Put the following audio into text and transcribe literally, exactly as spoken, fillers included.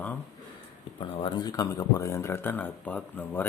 இப்போ நான் வரைஞ்சி காமிக்க போகிற இயந்திரத்தை நான் பார்க்க நான் வரை.